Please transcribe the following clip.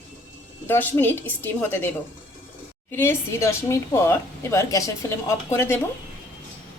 10 minute steam হতে দেব। ফিরে এসেছি 10 মিনিট পর। এবার গ্যাসের ফ্লেম অফ করে দেব।